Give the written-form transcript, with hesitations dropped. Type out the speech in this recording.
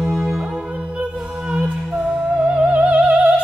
And that